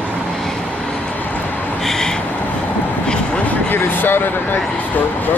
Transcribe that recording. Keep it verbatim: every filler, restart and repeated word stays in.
Once you get a shot of the Nike store, go.